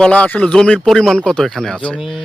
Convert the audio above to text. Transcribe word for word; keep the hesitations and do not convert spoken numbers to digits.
বলা আসলে জমির পরিমাণ কত এখানে আছে? জমি।